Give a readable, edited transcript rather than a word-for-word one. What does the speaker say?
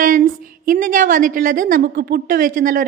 friends, ഇന്ന് ഞാൻ വന്നിട്ടുള്ളത് നമുക്ക് പുട്ട് വെച്ച് നല്ല